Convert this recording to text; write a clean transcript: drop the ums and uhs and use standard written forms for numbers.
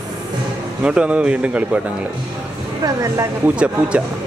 ഇങ്ങോട്ട് വന്നത് വീണ്ടും കളിപ്പാട്ടങ്ങൾ. പൂച്ച പൂച്ച.